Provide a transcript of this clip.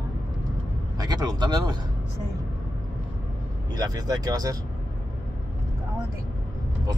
Hay que preguntarle, ¿no? Sí. ¿Y la fiesta de qué va a ser? ¿A dónde? Pues